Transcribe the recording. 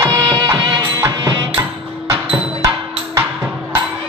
(no speech)